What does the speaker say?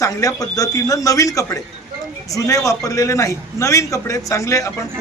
चांगल्या पद्धतीनं नवीन कपडे, जुने वापरलेले नाही, नवीन कपडे चांगले आपण.